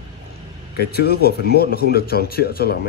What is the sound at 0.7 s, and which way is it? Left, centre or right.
Speech, left.